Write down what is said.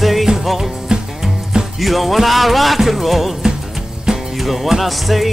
Stay home. You don't wanna rock and roll. You don't wanna stay.